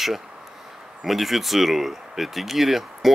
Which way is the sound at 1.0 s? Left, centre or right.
Centre.